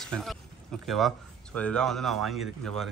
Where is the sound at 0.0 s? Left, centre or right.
Centre.